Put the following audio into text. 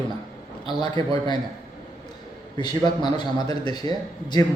না, আল্লাহকে ভয় পায় না। বেশিরভাগ মানুষ আমাদের দেশে যে।